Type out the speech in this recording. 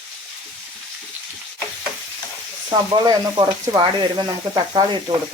സബോള ഒന്ന് കുറച്ച് വാടി വരുമ്പോൾ നമുക്ക് തക്കാളി ഇട്ട് കൊടുക്കാം.